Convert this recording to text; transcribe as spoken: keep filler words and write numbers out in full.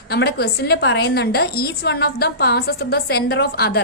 നമ്മുടെ ക്വസ്റ്റ്യനിൽ പറയുന്നുണ്ട് each one of them passes through the centre of other.